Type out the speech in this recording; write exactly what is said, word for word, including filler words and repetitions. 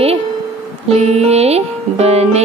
लिए बने।